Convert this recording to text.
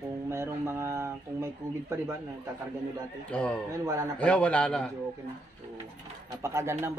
Kung may COVID pa, di ba, nagkakarga nyo dati. Oo. Ngayon wala na pala. Ayun, wala na. Medyo okay na. So, napakagandang.